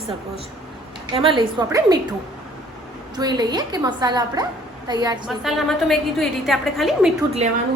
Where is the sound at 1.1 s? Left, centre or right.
Centre.